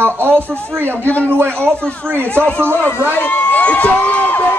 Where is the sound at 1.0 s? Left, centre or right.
Left.